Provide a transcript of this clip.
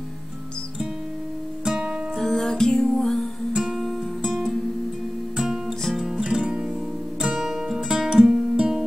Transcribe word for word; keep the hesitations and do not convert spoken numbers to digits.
The lucky ones.